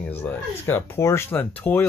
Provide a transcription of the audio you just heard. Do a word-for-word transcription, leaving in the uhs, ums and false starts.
Is like. It's got a porcelain toilet.